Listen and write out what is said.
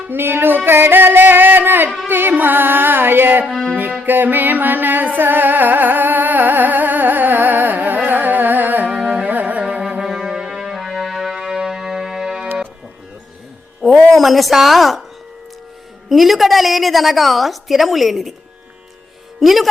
నిలుకడలేనట్టి మాయ నిక్కమే మనసా. ఓ మనసా, నిలుకడలేనిదనగా స్థిరము లేనిది.